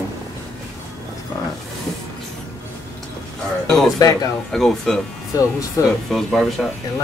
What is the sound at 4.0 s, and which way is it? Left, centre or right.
Speech, left.